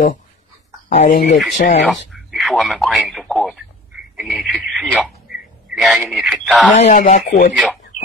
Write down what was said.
Or dem get charged. Before mi go into court, mi need fi see yuh. Me and yuh need fi talk. Now yuh got court. See yuh.